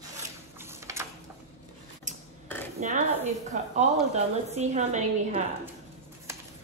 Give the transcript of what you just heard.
Now that we've cut all of them, let's see how many we have.